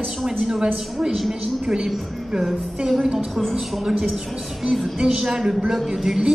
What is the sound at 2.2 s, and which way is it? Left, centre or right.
Music, centre.